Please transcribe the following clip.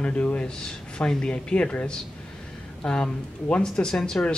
To do is find the IP address. Once the sensor is